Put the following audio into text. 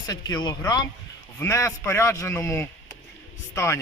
10 кг в неспорядженому стані.